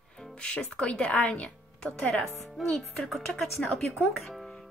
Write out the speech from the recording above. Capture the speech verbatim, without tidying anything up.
Wszystko idealnie. To teraz nic, tylko czekać na opiekunkę.